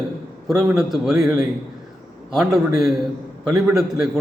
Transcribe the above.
புறவினத்து பலிகளை ஆண்டவருடைய பலிபீடத்திலே.